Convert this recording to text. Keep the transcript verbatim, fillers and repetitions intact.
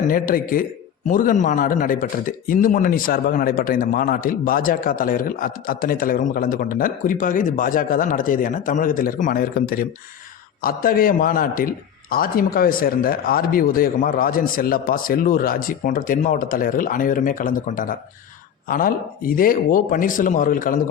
நேற்றைக்கு முருகன் மாநாடு நடைபெற்றது. இந்து முன்னணி சார்பாக நடைபெற்ற இந்த மாநாட்டில் பாஜக தலைவர்கள் அத்- அத்தனை தலைவரும் கலந்து கொண்டனர். குறிப்பாக இது பாஜக தான் நடத்தியது என தமிழகத்தில் இருக்கும் அனைவருக்கும் தெரியும். அத்தகைய மாநாட்டில் அதிமுகவை சேர்ந்த ஆர்பி உதயகுமார், ராஜன் செல்லப்பா, செல்லூர் ராஜு போன்ற தென் மாவட்ட தலைவர்கள் அனைவருமே கலந்து கொண்டனர். ஆனால் இதே ஓ பன்னீர்செல்வம் அவர்கள் கலந்து.